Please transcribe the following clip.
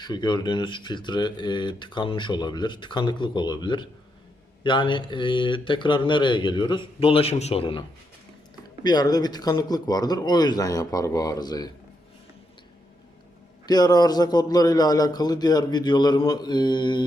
Şu gördüğünüz filtre tıkanmış olabilir. Tıkanıklık olabilir. Yani tekrar nereye geliyoruz? Dolaşım sorunu. Bir yerde bir tıkanıklık vardır. O yüzden yapar bu arızayı. Diğer arıza kodları ile alakalı diğer videolarımı